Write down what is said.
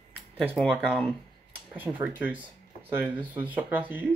Tastes more like passion fruit juice. So this was the shot glass you used.